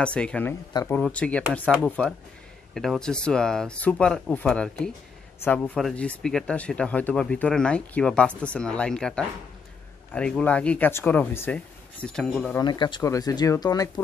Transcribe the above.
আছে এখানে। তারপর হচ্ছে কি আপনার সাবউফার, এটা হচ্ছে সুপার উফার আর কি। সাবউফারের যে স্পিকারটা সেটা হয়তো বা ভিতরে নাই কিংবা বাজতেছে না, লাইন কাটা। আর এগুলো আগেই কাজ করা হয়েছে, সিস্টেমগুলোর অনেক কাজ করা হয়েছে, যেহেতু অনেক।